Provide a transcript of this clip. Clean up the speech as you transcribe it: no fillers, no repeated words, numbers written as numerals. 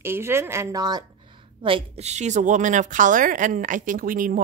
Asian and not like she's a woman of color, and I think we need more.